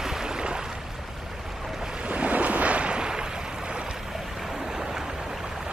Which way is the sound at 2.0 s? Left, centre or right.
Right.